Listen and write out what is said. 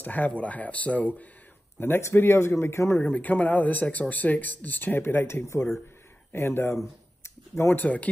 To have what I have. So the next videos are going to be coming. Are going to be coming out of this XR6, this Champion 18 footer, and going to a Key